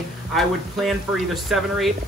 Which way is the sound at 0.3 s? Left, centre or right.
Centre.